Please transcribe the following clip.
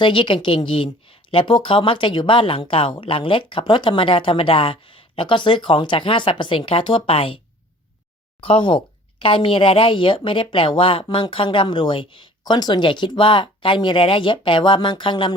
สื้อยืดกางเกงยีน และพวกเขามักจะอยู่บ้านหลังเก่า หลังเล็กขับรถธรรมดาธรรมดา แล้วก็ซื้อของจากห้างสรรพสินค้าทั่วไป ข้อ 6 การมีรายได้เยอะไม่ได้แปลว่ามั่งคั่งร่ำรวย คนส่วนใหญ่คิดว่าการมีรายได้เยอะแปลว่ามั่งคั่งร่ำ